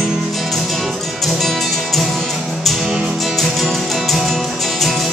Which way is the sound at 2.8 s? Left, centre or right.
Centre.